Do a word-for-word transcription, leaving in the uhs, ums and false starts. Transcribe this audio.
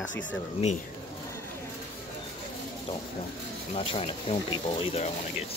He said with me. Don't film. I'm not trying to film people either. I want to get.